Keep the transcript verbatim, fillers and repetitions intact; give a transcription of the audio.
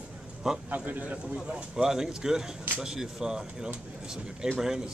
Huh? How good is that the week off? Well, I think it's good, especially if, uh, you know, if Abraham is.